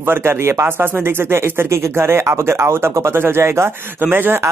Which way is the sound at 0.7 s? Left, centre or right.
Right.